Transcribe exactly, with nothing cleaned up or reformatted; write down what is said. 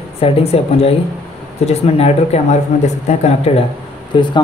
Setting से open जाएगी। तो जिसमें नेटवर्क हमारे फ़ोन में देख सकते हैं कनेक्टेड है, तो इसका।